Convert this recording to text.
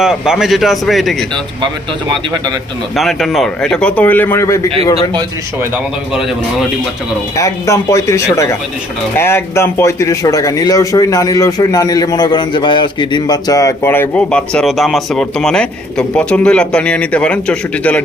বামে যেটা আছে ভাই, এটা কি? এটা হচ্ছে বামেরটা হচ্ছে মাদি ভাই, ডানেরটা নর। ডানেরটা নর। এটা কত হইলে মনির ভাই বিক্রি করবেন? 3500 ভাই, দামাদামি করা যাবে না, নাহলে ডিম বাচ্চা করাবো। একদম 3500 টাকা। 3500 টাকা। একদম 3500 টাকা। নিলেও সই, না নিলেও সই। না নিলে মনে করেন যে ভাই আজকে ডিম বাচ্চা করাইবো, বাচ্চারও দাম আছে বর্তমানে। তো পছন্দ হইলে আপনারা নিয়ে নিতে পারেন। 64 জেলার।